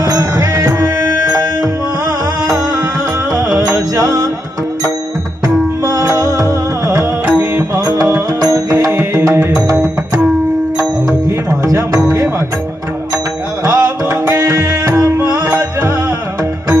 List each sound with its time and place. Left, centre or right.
0.0 s music: right
0.7 s music: right
3.3 s music: right
5.9 s music: right
7.2 s music: right
7.7 s music: right
11.6 s music: right
13.7 s music: right
15.3 s music: right